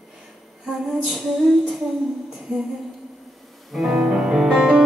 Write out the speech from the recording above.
안아줄 텐데.